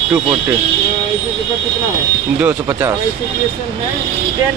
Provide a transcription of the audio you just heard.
240। इसे कितना है? 250। और इसे GSM है 10।